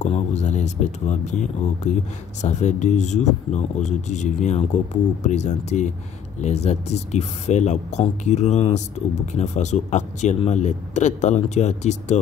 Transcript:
Comment vous allez? J'espère que tout va bien. Ok, ça fait 2 jours. Donc aujourd'hui, je viens encore pour présenter les artistes qui font la concurrence au Burkina Faso actuellement, les très talentueux artistes.